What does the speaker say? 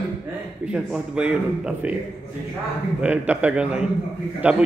Fecha as portas do banheiro, tá feia. Ele tá pegando aí. Tá.